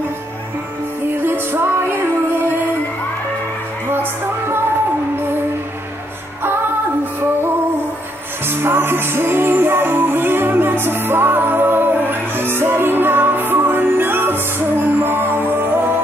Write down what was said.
Feel it draw you in. Watch the moment unfold. Spark a dream that we're meant to follow. Setting out for a new tomorrow.